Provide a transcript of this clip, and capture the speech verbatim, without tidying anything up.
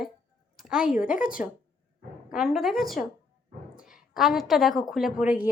আইও দেখেছো কাণ্ড দেখেছো? কানেরটা দেখো খুলে পড়ে গিয়ে।